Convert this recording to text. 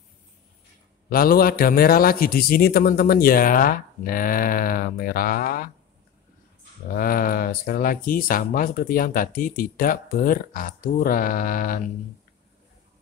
Lalu ada merah lagi di sini teman-teman ya. Nah, merah. Nah, sekali lagi sama seperti yang tadi, tidak beraturan.